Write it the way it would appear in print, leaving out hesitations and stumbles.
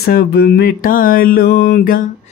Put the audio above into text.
सब मिटा लूँगा।